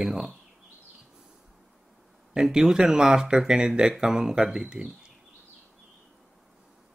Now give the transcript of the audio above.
ඉන්නවා. දැන් tuition master කෙනෙක් දැක්කම මොකද්ද හිතෙන්නේ?